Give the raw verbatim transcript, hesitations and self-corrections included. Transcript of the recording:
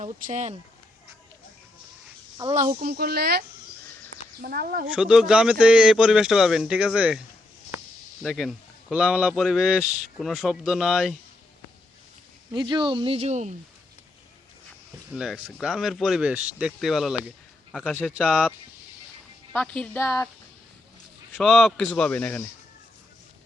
বুঝছেন? আল্লাহ হুকুম করলে, মানে আল্লাহ হুকুম শুধু গ্রামেতে এই পরিবেশটা পাবেন, ঠিক আছে? দেখেন খোলামেলা পরিবেশ, কোনো শব্দ নাই, নিঝুম নিঝুম, রিল্যাক্স। গ্রামের পরিবেশ দেখতে ভালো লাগে, আকাশে চাঁদ, পাখির ডাক, সব কিছু পাবেন এখানে।